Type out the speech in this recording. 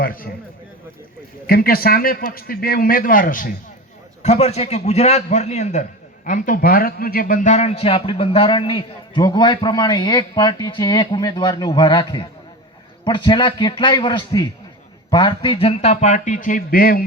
છે, કેમ કે સામે પક્ષથી બે ઉમેદવાર હશે. ખબર છે કે ગુજરાતભરની અંદર, આમ તો ભારતનું જે બંધારણ છે, આપણી બંધારણની જોગવાઈ પ્રમાણે એક પાર્ટી છે એક ઉમેદવારને ઊભા રાખે, પણ છેલ્લા કેટલાય વર્ષથી ભારતીય જનતા પાર્ટી છે એ બે.